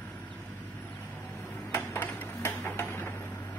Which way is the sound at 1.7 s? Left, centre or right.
Left.